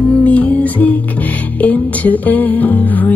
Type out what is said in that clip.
Music into every.